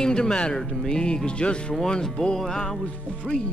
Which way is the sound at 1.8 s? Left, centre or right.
Centre.